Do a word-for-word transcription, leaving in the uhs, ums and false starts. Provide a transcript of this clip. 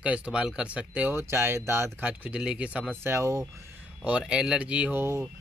का इस्तेमाल कर सकते हो, चाहे दांत खाज खुजली की समस्या हो और एलर्जी हो।